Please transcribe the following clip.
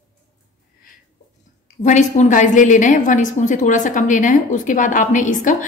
1 spoon guys ले लेना है, 1 स्पून से थोड़ा सा कम लेना है। उसके बाद आपने इसका